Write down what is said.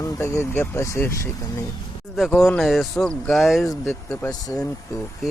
থেকে গেতাছে সেখানে। দেখুন, এসো গাইস, দেখতে পাচ্ছেন তো।